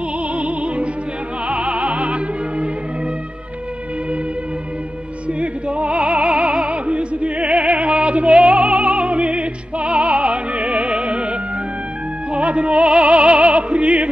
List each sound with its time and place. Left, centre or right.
0.3 s music: right
5.4 s music: right